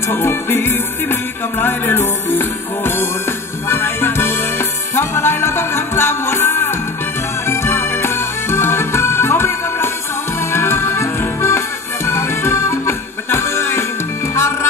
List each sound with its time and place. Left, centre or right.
0.1 s music: left